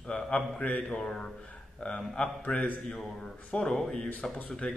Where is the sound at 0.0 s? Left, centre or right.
Left.